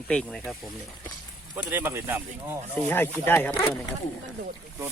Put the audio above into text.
เป่งเลยครับผมเนี่ย ก็จะได้มักเล่นน้ำดิ 4-5 กินได้ครับต้นนี้ครับ